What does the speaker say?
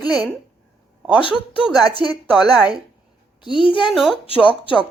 দেখলেন অশ্বত্থ গাছের তলায় কি যেন চকচক।